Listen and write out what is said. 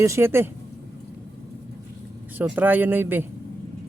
7. So, trayo 9.